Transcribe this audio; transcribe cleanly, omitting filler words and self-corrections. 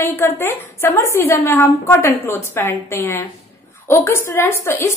नहीं करते, summer season में हम कॉटन क्लोथ्स पहनते हैं। ओके स्टूडेंट्स, तो इस